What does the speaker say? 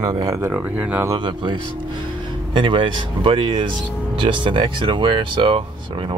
No, they had that over here now. I love that place. Anyways, Buddy is just an exit away or so, so we're gonna